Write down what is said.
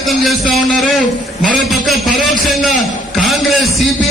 చేస్తా ఉన్నారు. మరో పక్క పరోక్షంగా కాంగ్రెస్, సిపిఐ.